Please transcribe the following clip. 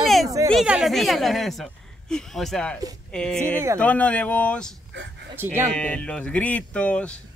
Dígalo, dígalo. Es eso. O sea, el tono de voz, chillante, los gritos.